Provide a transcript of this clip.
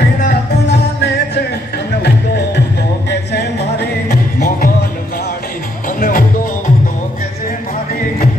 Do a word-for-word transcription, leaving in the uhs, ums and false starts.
અને ઉદો ઉદો કે છે મારી મોગલ માળી, અને ઉદો ઉદો કે છે મારી.